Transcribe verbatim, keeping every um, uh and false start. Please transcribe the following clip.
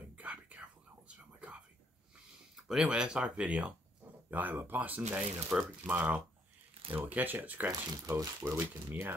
Gotta be careful, don't spill my coffee. But anyway, that's our video. Y'all have a possum day and a perfect tomorrow. And we'll catch you at Scratching Post where we can meow.